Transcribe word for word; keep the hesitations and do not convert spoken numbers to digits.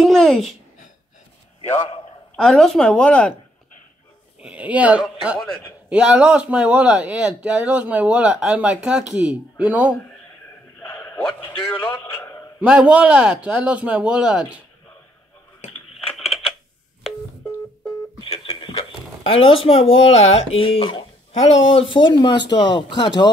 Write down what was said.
English. Yeah. I lost my wallet. Yeah. You lost your uh, wallet? Yeah, I lost my wallet. Yeah, I lost my wallet and my khaki, you know? What do you lost? My wallet. I lost my wallet. I lost my wallet. Eh, hello, phone master Kato.